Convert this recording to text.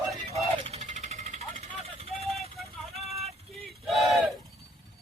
Mahatma Basaveshwar Maharaj की.